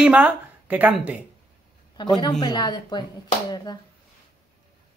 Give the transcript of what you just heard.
Que cante. Para meter a un pelado después, es que de verdad.